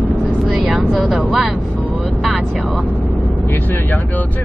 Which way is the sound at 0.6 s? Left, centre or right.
Right.